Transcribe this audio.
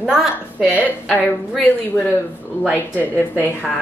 Not fit. I really would have liked it if they had.